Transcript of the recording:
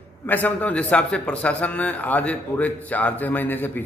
मैं समझता हूँ जिस हिसाब से प्रशासन आज पूरे 4-6 महीने से पीछे।